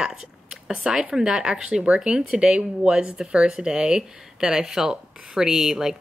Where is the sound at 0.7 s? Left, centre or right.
Centre.